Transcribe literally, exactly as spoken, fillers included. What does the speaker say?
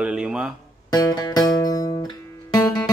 Lima.